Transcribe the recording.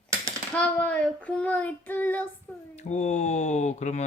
봐봐요, 구멍이 뚫렸어요. 오, 그러면.